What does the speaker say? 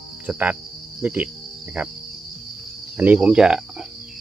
สตาร์ทไม่ติดนะครับ อันนี้ผมจะ